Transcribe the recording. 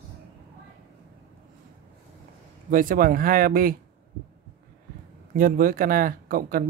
Vậy sẽ bằng 2AB nhân với căn A cộng căn.